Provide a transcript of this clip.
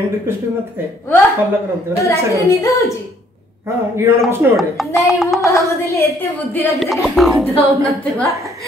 Request ନଥାଏ, follow କରନ୍ତି। ରାତିରେ ନିଦ ହଉଛି? ହଁ, ଇଏ ଗୋଟେ ପ୍ରଶ୍ନ ଗୋଟେ। ନାଇଁ, ମୁଁ ଭାବୁଥିଲି ଏତେ ବୁଦ୍ଧି ରଖିଛ, କାହିଁ ନିଦ ହଉନଥିବ।